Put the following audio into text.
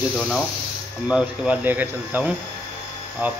धोना हो। अब मैं उसके बाद लेकर चलता हूँ। आप।